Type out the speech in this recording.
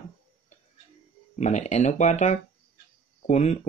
মানে এনেকুৱা এটা কোণ।